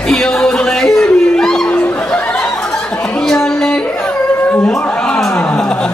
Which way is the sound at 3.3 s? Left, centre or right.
Centre.